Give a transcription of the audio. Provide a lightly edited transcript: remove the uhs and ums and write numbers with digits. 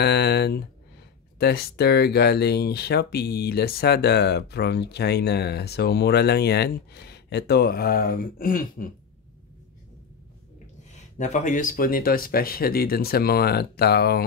Tester galing Shopee, Lazada from China. So, mura lang yan. Ito, napaka-useful nito especially dun sa mga taong